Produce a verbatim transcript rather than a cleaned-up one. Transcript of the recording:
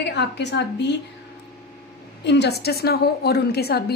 आपके साथ भी इनजस्टिस ना हो और उनके साथ भी।